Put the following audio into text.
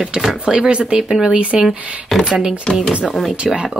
Of different flavors that they've been releasing and sending to me. These are the only two I have.